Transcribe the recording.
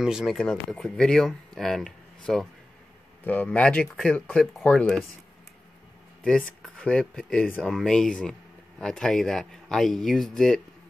Let me just make another quick video. And so the MagiClip cordless, this clip is amazing. I tell you that. I used it.